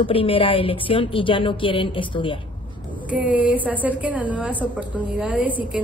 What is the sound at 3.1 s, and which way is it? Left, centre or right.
A woman's voice, centre.